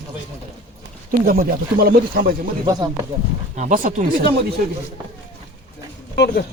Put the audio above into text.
तुम्ही जा मध्ये आता, तुम्हाला मध्ये थांबायचं, मध्ये बसा. हा, बसा तुम्ही. तुम्ही जा मध्ये शेळके.